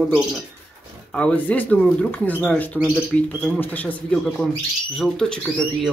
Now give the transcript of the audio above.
Удобно. А вот здесь, думаю, вдруг не знаю, что надо пить, потому что сейчас видел, как он желточек этот ел.